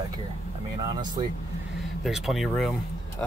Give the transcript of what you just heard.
Back here. I mean, honestly, there's plenty of room.